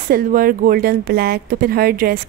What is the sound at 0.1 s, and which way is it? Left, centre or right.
A woman's voice, right.